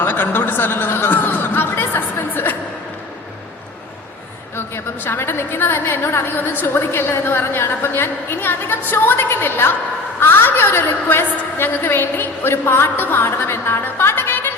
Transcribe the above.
ആളെ കണ്ടുപിടിച്ചാലല്ലേ നമുക്ക്. അവിടെ സസ്പെൻസ്. ഓക്കെ, അപ്പം ശ്യാമേട്ടൻ നിൽക്കുന്നത് തന്നെ എന്നോട് അധികം ഒന്നും ചോദിക്കല്ല എന്ന് പറഞ്ഞാണ്. അപ്പം ഞാൻ ഇനി അധികം ചോദിക്കുന്നില്ല. ആകെ ഒരു റിക്വസ്റ്റ്, ഞങ്ങൾക്ക് വേണ്ടി ഒരു പാട്ട് പാടണമെന്നാണ്. പാട്ട് കേൾക്കണ്ടേ?